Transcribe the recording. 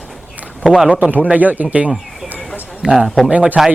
เพราะว่าลดต้นทุนได้เยอะจริงๆผมเองก็ใช้